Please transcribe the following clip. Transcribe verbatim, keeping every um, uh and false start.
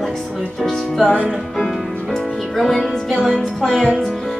Lex Luthor's fun. He ruins villains' plans.